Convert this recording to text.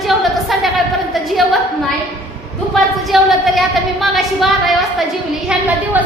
जेवलं तर संध्याकाळपर्यंत जेवत नाही. दुपारचं जेवलं तरी आता मी मगाशी 12 वाजता जेवली. ह्यांना दिवस.